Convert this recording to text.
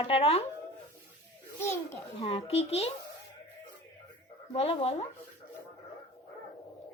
কটা রং? তিনটে। হ্যাঁ, কি কি বলো বলো।